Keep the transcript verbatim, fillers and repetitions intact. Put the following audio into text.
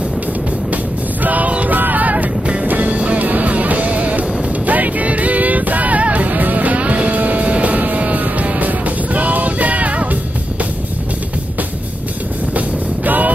Slow ride. Take it easy. Slow down. Go.